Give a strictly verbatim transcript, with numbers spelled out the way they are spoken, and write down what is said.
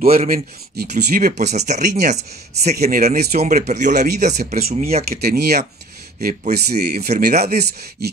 Duermen, inclusive pues hasta riñas se generan. Este hombre perdió la vida, se presumía que tenía eh, pues eh, enfermedades y